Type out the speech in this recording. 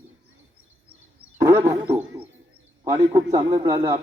फळं भोगतो. पाणी खूप चांगलं मिळालं.